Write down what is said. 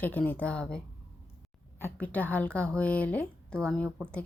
সেঁকে নিতে হবে। এক পিঠটা হালকা হয়ে এলে তো আমি ওপর থেকে।